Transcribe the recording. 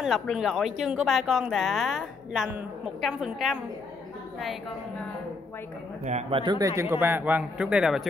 Lộc Đừng Gọi, chân của ba con đã lành 100%. Đây con quay cận. Dạ, và trước đây chân của ba, vâng, trước đây là chân.